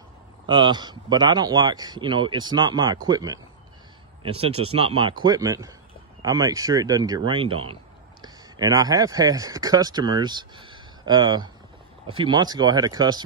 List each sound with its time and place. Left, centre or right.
0.5 s a man's voice: centre